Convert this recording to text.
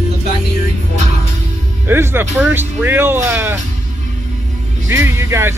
The fact that you're eating for me. This is the first real view you guys